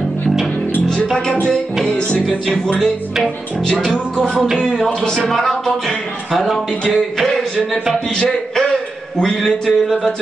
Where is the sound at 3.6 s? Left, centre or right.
Centre.